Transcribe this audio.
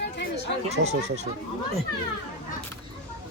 600 600।